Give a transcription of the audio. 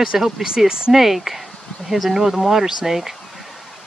I hope you see a snake. Here's a northern water snake.